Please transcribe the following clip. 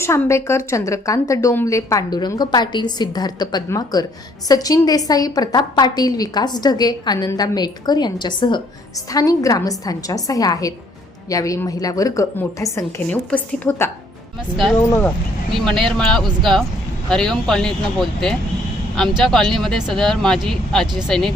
आंबेकर, चंद्रकांत डोंबले, पांडुरंग पाटील, सिद्धार्थ पद्माकर, सचिन देसाई, प्रताप पाटील, विकास ढगे, आनंदा मेटकर यांच्यासह स्थानिक ग्रामस्थांच्या सह्या आहेत. यावेळी महिला वर्ग मोठ्या संख्येने उपस्थित होता. नमस्कार, मी मणेरमळा उसगाव हरिओम कॉलनीतनं बोलते. आमच्या कॉलनीमध्ये सदर माजी आजी सैनिक.